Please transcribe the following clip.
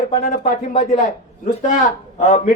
जाहीरपणानं पाठिंबा दिलाय. नुसता.